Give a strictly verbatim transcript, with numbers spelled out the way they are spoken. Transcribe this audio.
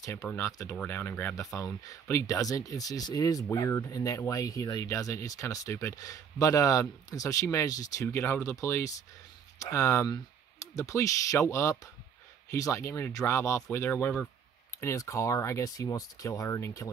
Temper, knock the door down and grab the phone, but he doesn't. It's just, it is weird in that way he that he doesn't. It's kind of stupid. But um, and so she manages to get a hold of the police. Um, the police show up. He's like getting ready to drive off with her or whatever in his car. I guess he wants to kill her and then kill